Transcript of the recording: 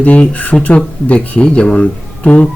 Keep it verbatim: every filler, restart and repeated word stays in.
যদি সূচক দেখি, যেমন টু।